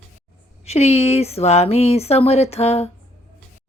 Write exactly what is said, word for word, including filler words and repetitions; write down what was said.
Shri Swami Samarth.